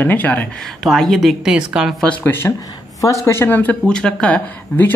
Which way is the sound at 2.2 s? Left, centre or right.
Left.